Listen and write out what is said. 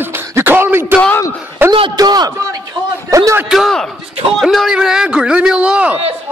You calling me dumb? I'm not dumb. Johnny, calm down. I'm not dumb. Just calm I'm not even angry. Leave me alone.